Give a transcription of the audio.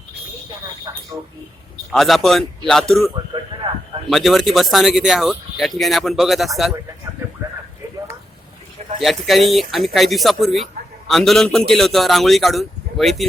आज आपण लातूर मध्यवर्ती बसस्थानक येथे आहोत. या ठिकाणी आपण बघत असाल, या ठिकाणी आम्ही काही दिवसापूर्वी आंदोलन पण केलं होतं रांगोळी काढून वहीतील.